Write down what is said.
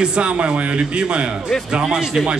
И самое мое любимое, домашний матч.